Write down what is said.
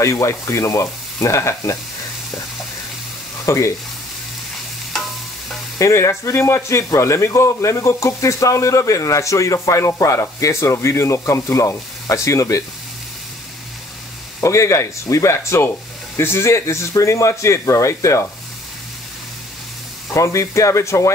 Your wife clean them up. Nah, nah. Okay. Anyway, that's pretty much it, bro. Let me go cook this down a little bit and I show you the final product. Okay, so the video no come too long. I see you in a bit. Okay, guys, we back. So this is it. This is pretty much it, bro, right there. Corned beef cabbage Hawaiian.